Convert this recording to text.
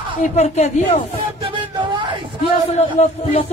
Y porque Dios Stepped him in the race. Dios lo